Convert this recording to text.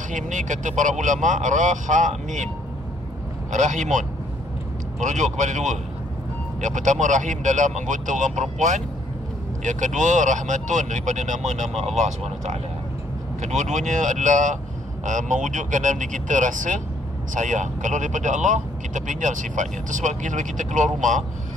Rahim ni kata para ulama, rahamim, rahimun, merujuk kepada dua. Yang pertama rahim dalam anggota orang perempuan, yang kedua rahmatun daripada nama-nama Allah SWT. Kedua-duanya adalah mewujudkan dalam diri kita rasa sayang. Kalau daripada Allah, kita pinjam sifatnya. Itu sebab bila kita keluar rumah,